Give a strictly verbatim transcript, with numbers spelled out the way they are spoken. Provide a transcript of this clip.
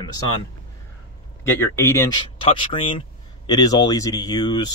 In the sun. Get your eight inch touchscreen. It is all easy to use.